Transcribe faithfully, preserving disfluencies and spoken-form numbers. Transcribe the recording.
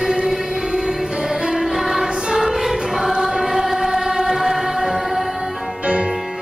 Den er blank som en drømme.